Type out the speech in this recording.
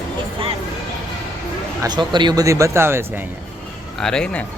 આ છોકરીઓ બધી બતાવે છે અહીંયા. આ રહી ને.